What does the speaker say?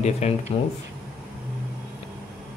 Different move.